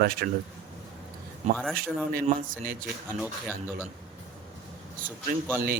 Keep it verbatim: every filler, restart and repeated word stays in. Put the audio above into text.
Maharashtra news. Maharashtra Navnirman सेनेचे अनोखे आंदोलन. Supreme colony.